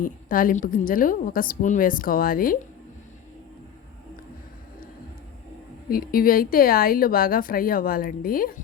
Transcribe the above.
తాలింపు గింజలు ఒక స్పూన్ వేసుకోవాలి. ఇవి అయితే ఆయిల్లో బాగా ఫ్రై అవ్వాలండి.